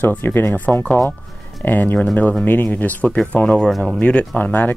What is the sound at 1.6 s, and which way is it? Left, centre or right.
Speech, left.